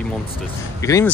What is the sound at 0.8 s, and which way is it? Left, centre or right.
Speech, centre.